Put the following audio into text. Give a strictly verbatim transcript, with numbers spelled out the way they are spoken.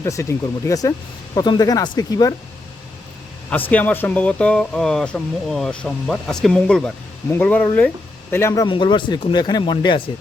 Setting করবো, ঠিক আছে? প্রথম দেখেন আজকে কী বার? আজকে আমার সম্ভবত সোমবার, আজকে মঙ্গলবার। মঙ্গলবার হলে তাহলে আমরা মঙ্গলবার সিলেক্ট করবো। এখানে মন্ডে আছে।